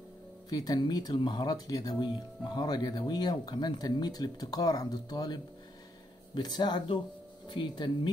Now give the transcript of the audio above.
في تنمية المهارات اليدوية، المهارة اليدوية، وكمان تنمية الابتكار عند الطالب، بتساعده في تنمية.